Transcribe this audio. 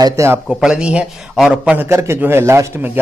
आयतें आपको पढ़नी है और पढ़ करके जो है लास्ट में।